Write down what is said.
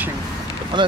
I know.